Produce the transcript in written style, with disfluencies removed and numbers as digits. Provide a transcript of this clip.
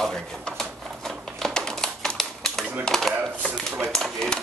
I'll drink it. Isn't it go bad if it sits for like 3 days?